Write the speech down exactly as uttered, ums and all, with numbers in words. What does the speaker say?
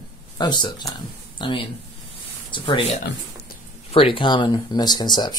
Most of the time. I mean, it's a pretty, uh, pretty common misconception.